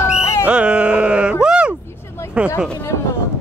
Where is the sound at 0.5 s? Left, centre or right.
Centre.